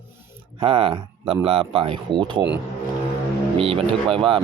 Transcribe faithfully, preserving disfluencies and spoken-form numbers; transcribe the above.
ห้า. ตำราป่ายหูทง มีบันทึกไว้ว่า